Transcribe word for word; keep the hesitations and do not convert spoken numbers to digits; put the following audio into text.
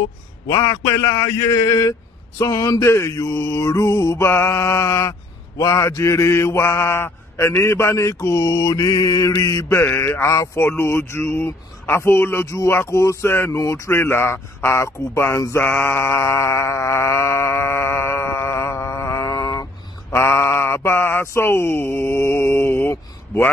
Wá pẹ́ láyé, Sunday Yorùbá, wá jèrè wá. Ẹni bá ní kò ní rí bẹ́ẹ̀, àfọlójú àfọlójú, àkósẹ́nu tírélà àkùbánzá àbá sọ ò.